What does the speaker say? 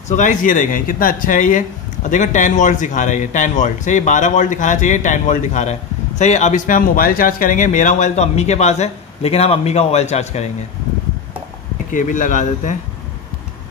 So guys ये देखें कितना अच्छा है ये। और देखो 10 वोल्ट दिखा रहा है ये, 10 वोल्ट सही, 12 वोल्ट दिखाना चाहिए, 10 वोल्ट दिखा रहा है, सही है। अब इसमें हम मोबाइल चार्ज करेंगे। मेरा मोबाइल तो अम्मी के पास है, लेकिन हम अम्मी का मोबाइल चार्ज करेंगे। केबल लगा देते हैं।